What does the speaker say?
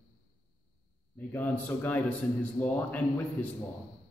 May God so guide us in his law and with his law,